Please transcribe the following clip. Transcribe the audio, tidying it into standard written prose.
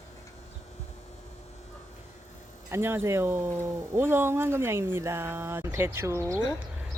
안녕하세요. 오성 황금향입니다. 대추.